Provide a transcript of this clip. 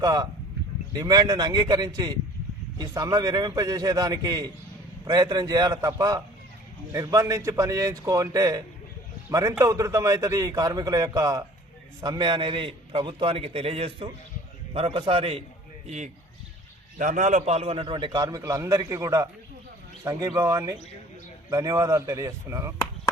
డిమాండ్ను అంగీకరించి ఈ సమ్మె విరమింపజేసేదానికి ప్రయత్నం చేయాలి తప్ప నిర్బంధించి పని చేయించుకోంటే మరింత ఉధృతమవుతుంది ఈ కార్మికుల యొక్క సమ్మె అనేది ప్రభుత్వానికి తెలియజేస్తూ, మరొకసారి ఈ ధర్నాలో పాల్గొన్నటువంటి కార్మికులందరికీ కూడా సంఘీభావాన్ని, ధన్యవాదాలు తెలియజేస్తున్నాను.